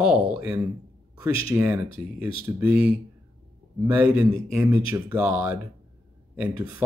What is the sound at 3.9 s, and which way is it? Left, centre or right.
Speech, centre.